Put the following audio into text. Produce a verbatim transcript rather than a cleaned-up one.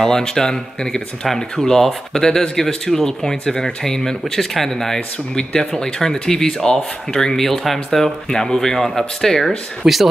My lunch done, gonna give it some time to cool off, but that does give us two little points of entertainment, which is kind of nice. We definitely turn the T Vs off during meal times though. Now moving on upstairs, we still